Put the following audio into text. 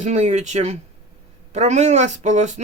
З миючим промила, сполоснула.